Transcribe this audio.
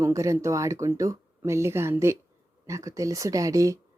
ఉంగరంతో ఆడుకుంటూ మెల్లిగా అంది. నాకు తెలుసు డాడీ.